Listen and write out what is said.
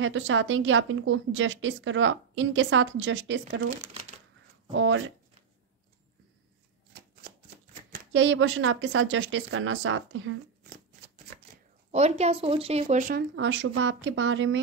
है, तो चाहते हैं कि आप इनको जस्टिस करो, इनके साथ जस्टिस करो। और क्या ये पर्सन आपके साथ जस्टिस करना चाहते हैं? और क्या सोच रहे हैं पर्सन आज सुबह आपके बारे में?